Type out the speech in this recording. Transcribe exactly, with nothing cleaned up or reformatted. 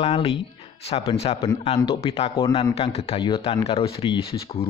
Lali saben-saben antuk pitakonan kang gegayutan karo Sri Yesus Guru.